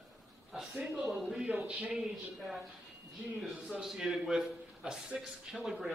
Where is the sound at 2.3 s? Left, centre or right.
Centre.